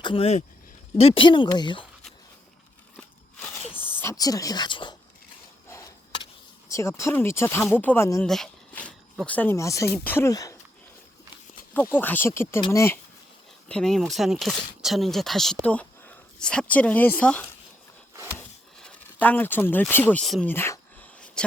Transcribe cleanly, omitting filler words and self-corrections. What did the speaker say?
금을 넓히는 거예요. 삽질을 해가지고 제가 풀을 미처 다 못 뽑았는데 목사님이 와서 이 풀을 뽑고 가셨기 때문에 배명희 목사님께서 저는 이제 다시 또 삽질을 해서 땅을 좀 넓히고 있습니다. 자.